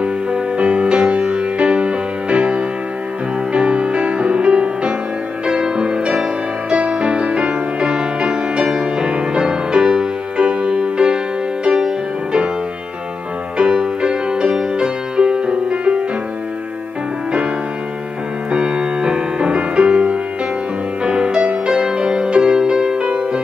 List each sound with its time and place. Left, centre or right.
0.0 s music: right
13.6 s music: right
18.5 s music: right